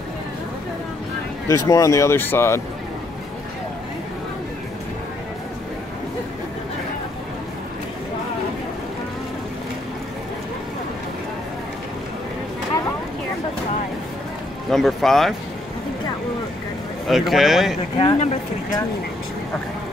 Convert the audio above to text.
There's more on the other side. I like number 5. Number 5? I think that will look good. Okay. I need number 13, actually. Okay.